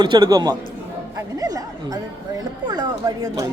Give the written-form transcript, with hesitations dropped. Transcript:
പൊളിച്ചെടുക്കും അമ്മ. അങ്ങനെയല്ല, അത് എളുപ്പമുള്ള വഴിയൊന്നും.